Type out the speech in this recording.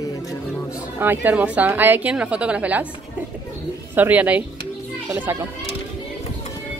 Está hermosa. Ay, está hermosa. ¿Hay aquí una foto con las velas? Sonrían ahí. Yo le saco.